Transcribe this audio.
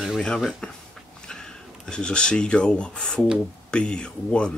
There we have it. This is a Seagull 4B1.